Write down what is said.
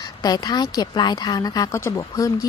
แต่ถ้าให้เก็บปลายทางนะคะ ก็จะบวกเพิ่ม